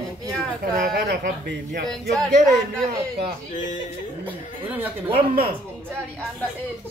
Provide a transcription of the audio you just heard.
Kano akaana kabba emyaka. Yogera emyaka. Olina emyaka emeka? Wamma. Nkyali under age.